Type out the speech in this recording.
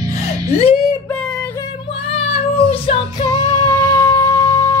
Libérez-moi ou j'en crève.